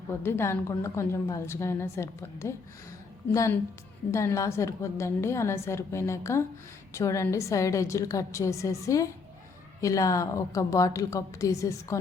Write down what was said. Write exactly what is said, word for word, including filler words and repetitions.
సరిపోద్ది. దానికుండా కొంచెం పలచగా అయినా సరిపోద్ది. దాని దానిలా సరిపోద్దండి. అలా సరిపోయినాక చూడండి, సైడ్ ఎడ్జ్లు కట్ చేసేసి ఇలా ఒక బాటిల్ కప్పు తీసేసుకొని.